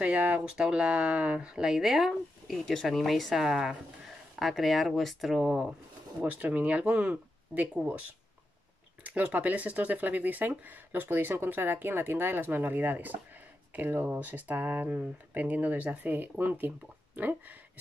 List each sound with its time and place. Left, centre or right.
0.0 s speech: right; by 2.6 s centre
2.6 s speech: centre
6.2 s speech: right
9.0 s speech: right